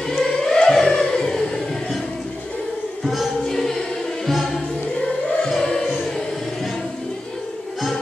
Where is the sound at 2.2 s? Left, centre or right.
Left.